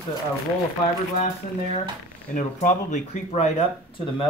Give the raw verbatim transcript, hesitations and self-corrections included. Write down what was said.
A, a roll of fiberglass in there, and it'll probably creep right up to the metal.